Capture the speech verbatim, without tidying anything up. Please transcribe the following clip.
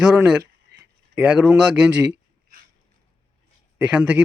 ধরনের একরঙা গেঞ্জি এখান থেকে।